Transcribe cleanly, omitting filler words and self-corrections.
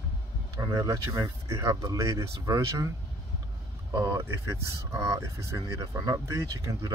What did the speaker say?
And it'll let you know if you have the latest version or if it's in need of an update. You can do